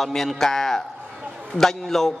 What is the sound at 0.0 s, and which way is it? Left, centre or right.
A man's voice, centre.